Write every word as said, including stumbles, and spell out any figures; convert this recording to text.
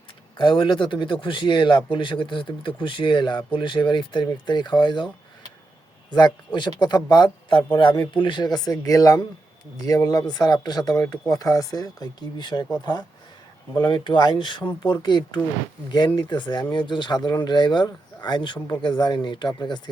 কাই বললো তো তুমি তো খুশি হয়ে এলা, পুলিশে কইতেছে তুমি তো খুশি হয়ে এলা, পুলিশে এবার ইফতারি মিফতারি খাওয়াই যাও। যাক, ওইসব কথা বাদ। তারপরে আমি পুলিশের কাছে গেলাম, গিয়ে বললাম স্যার আপনার সাথে আমার একটু কথা আছে। কয় কী বিষয়ে কথা? বললাম একটু আইন সম্পর্কে একটু জ্ঞান নিতেছে, আমি একজন সাধারণ ড্রাইভার, আইন সম্পর্কে জানিনি, একটু আপনার কাছ থেকে।